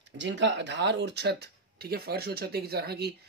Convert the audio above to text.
जिनका आधार और छत, ठीक है, फर्श और छत एक तरह की।